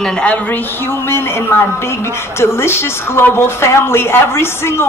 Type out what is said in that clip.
And every human in my big, delicious global family, every single